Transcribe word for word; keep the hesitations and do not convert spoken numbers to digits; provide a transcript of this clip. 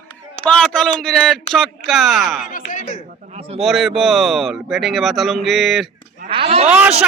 বাত আলমগীরের ছক্কা। পরের বল ব্যাটিং এ বাত আলমগীর।